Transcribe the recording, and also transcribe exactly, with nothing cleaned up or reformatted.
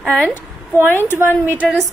And zero point one meter.